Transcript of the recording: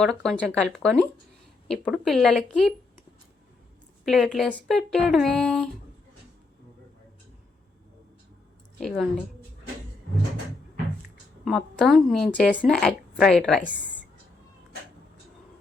కూడా కొంచెం కలుపుకొని ఇప్పుడు పిల్లలకి ప్లేట్లు వేసి పెట్టేయడమే. ఇగోండి మొత్తం నేను చేసిన egg fried rice.